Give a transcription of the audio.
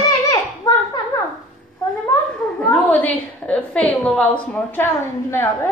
Ne, znam. Ne mogu. Ljudi, failovali smo challenge, nema.